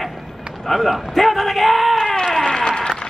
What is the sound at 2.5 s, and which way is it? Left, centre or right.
Applause, left.